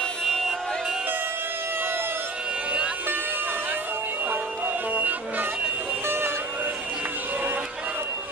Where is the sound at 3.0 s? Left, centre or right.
Right.